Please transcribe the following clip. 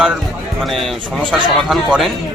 মানে সমস্যার সমাধান করেন।